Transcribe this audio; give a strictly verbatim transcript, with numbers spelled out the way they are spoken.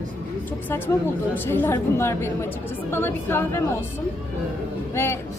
Çok saçma bulduğum şeyler bunlar benim açıkçası. Bana bir kahvem olsun ve